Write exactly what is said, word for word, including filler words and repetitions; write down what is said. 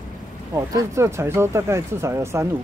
哦，这这采收大概至少有三五。